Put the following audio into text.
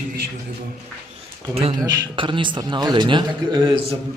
Widzieliśmy chyba. Pamiętasz? Ten karnister na olej, nie? Tak,